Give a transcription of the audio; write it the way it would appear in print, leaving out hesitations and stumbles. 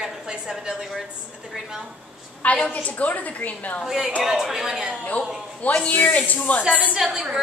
To play Seven Deadly Words at the Green Mill. I don't get to go to the Green Mill. Oh yeah, you're not 21 yet. Nope. 1 year and 2 months. Seven Deadly Words.